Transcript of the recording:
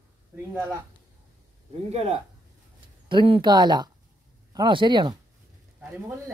ട്രിങ്കാല ആണോ? ശരിയാണോ?